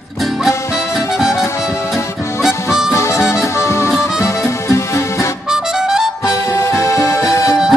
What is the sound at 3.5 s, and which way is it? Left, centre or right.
Music, left.